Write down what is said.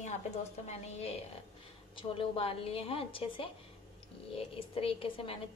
यहाँ पे दोस्तों मैंने ये छोले उबाल लिए हैं अच्छे से। ये इस तरीके से मैंने।